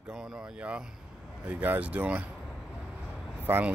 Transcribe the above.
Going on, y'all? How you guys doing? Finally.